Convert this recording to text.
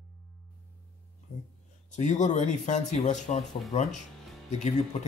Okay. So you go to any fancy restaurant for brunch, they give you